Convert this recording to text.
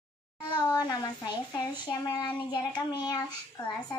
Halo, nama saya Felicia Melani Jarakamil, kelas.